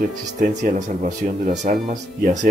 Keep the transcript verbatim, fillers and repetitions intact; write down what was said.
Existencia la salvación de las almas y hacer.